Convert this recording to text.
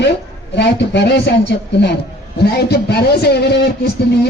రైతు భరోసా అని చెప్తున్నారు. రైతు భరోసా ఎవరెవరికి ఇస్తుంది? ఈ